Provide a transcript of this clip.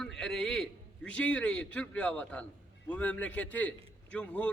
Ereği, yüce yüreği Türklüğe vatan. Bu memleketi Cumhur.